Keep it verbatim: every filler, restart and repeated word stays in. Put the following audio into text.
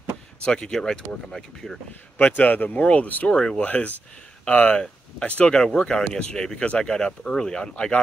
so I could get right to work on my computer. But uh, the moral of the story was uh, I still got a workout on yesterday because I got up early. I, I got